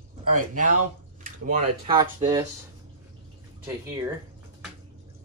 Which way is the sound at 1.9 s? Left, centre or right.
Centre.